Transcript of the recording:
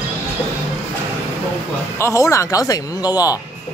我好難95%個喎。